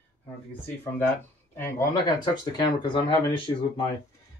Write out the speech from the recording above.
I don't know if you can see from that angle. I'm not going to touch the camera because I'm having issues with my